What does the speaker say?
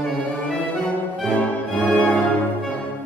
(no speech)